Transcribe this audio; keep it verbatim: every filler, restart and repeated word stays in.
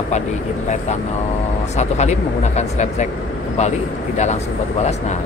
Di inlet tunnel satu Halim menggunakan slab track kembali, tidak langsung batu balas. Nah,